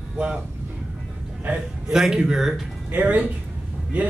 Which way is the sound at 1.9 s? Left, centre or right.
Centre.